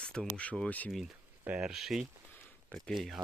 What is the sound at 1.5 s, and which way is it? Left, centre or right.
Speech, centre.